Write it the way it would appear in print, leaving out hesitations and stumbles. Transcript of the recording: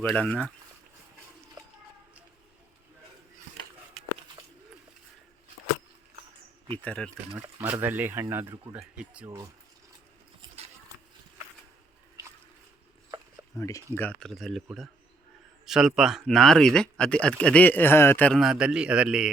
ಗಳನ್ನು ಈ ಥರ ಇರ್ತದೆ ನೋಡಿ. ಮರದಲ್ಲಿ ಹಣ್ಣಾದರೂ ಕೂಡ ಹೆಚ್ಚು ನೋಡಿ, ಗಾತ್ರದಲ್ಲಿ ಕೂಡ ಸ್ವಲ್ಪ ನಾರು ಇದೆ. ಅದೇ ತೆರನಾದಲ್ಲಿ ಅದರಲ್ಲಿ.